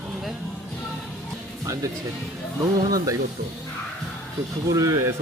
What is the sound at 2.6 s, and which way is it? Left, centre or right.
Speech, right.